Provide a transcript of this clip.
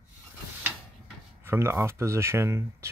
From the off position